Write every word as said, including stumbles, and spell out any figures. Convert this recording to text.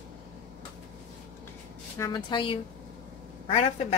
And I'm gonna tell you right off the bat,